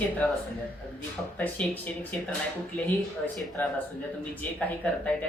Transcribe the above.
क्षेत्रात असू द्या, अगदी फक्त शैक्षणिक क्षेत्र नाही, कुठल्याही क्षेत्रात असू द्या, तुम्ही जे काही करताय त्या.